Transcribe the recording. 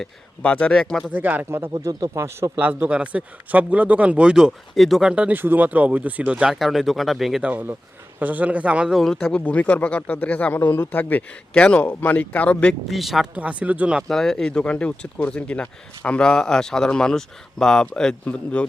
বাজারে এক মাথা থেকে আরেক মাথা পর্যন্ত 500 প্লাস দোকান আছে, সবগুলো দোকান বৈধ। এই দোকানটা নিয়ে শুধুমাত্র অবৈধ ছিল, যার কারণে এই দোকানটা ভেঙে দেওয়া হলো। প্রশাসনের কাছে আমাদের অনুরোধ থাকবে, ভূমি কর্মকর্তাদের কাছে আমাদের অনুরোধ থাকবে, কেন মানে কারো ব্যক্তি স্বার্থ হাসিলের জন্য আপনারা এই দোকানটি উচ্ছেদ করেছেন কিনা। আমরা সাধারণ মানুষ বা।